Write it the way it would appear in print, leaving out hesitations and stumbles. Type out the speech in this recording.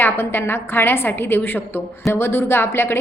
आपण त्यांना खाण्यासाठी देऊ शकतो. नवदुर्गा आपल्याकडे.